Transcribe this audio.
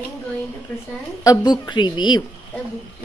I'm going to present a book review. A book.